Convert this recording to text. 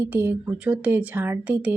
দিতে, গুছোতে, ঝাড় দিতে।